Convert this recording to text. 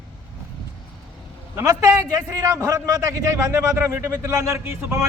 నమస్తే, జై శ్రీరామ్, భరత్ మాతాకి జై, వందే మాతరం. యూట్యూబ్ మిత్రులందరికీ శుభ.